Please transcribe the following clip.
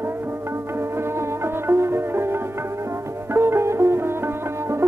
(no speech)